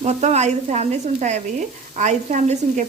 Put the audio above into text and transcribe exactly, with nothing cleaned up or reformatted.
మొత్తం ఐదు ఫ్యామిలీస్ ఉంటాయి అవి. ఆ ఐదు ఫ్యామిలీస్ ఇంకెప్పుడు.